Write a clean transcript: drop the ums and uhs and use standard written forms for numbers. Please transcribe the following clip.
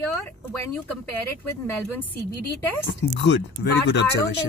When you compare it with Melbourne CBD test. Good, very good observation.